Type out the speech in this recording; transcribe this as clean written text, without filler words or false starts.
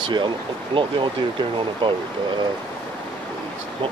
So yeah, I like the idea of going on a boat, but it's not.